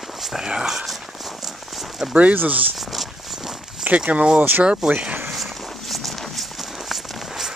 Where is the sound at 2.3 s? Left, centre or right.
Right.